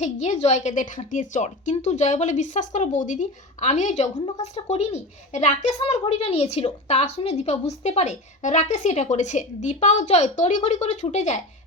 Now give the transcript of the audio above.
গিয়ে জয়কে দেয় ঠাঁটিয়ে চড়। কিন্তু জয় বলে, বিশ্বাস করো বৌদিদি, আমি ওই জঘন্য কাজটা করিনি, রাকেশ আমার ঘড়িটা নিয়েছিল। তা শুনে দীপা বুঝতে পারে রাকেশই এটা করেছে। দীপা ও জয় তড়িঘড়ি করে ছুটে যায়।